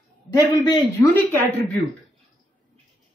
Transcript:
There will be a unique attribute.